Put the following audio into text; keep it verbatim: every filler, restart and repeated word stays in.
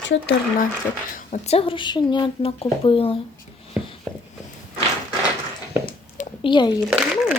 чотирнадцять. Оце грошенят накупила. Я її помила.